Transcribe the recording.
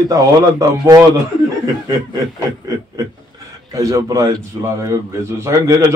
Ta hola ni ta mi vona ka Shoprite. Swi laveka ku swa ka nghena.